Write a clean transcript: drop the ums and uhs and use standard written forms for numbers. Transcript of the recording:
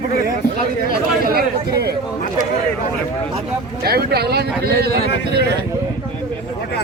ದಯವಿಟ್ಟು.